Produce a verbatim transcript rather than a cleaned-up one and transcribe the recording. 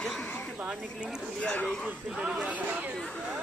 Just उसी से बाहर निकलेंगे, पुलिया आ जाएगी, उस पर चढ़ के आप आराम से।